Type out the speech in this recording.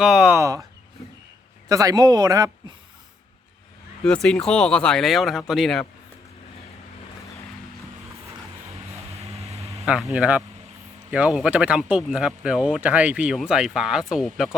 ก็ จะใส่โม่นะครับ คือซีลข้อก็ใส่แล้วนะครับ ตอนนี้นะครับ นี่นะครับ เดี๋ยวผมก็จะไปทำตุ้มนะครับ เดี๋ยวจะให้พี่ผมใส่ฝาสูบแล้วก็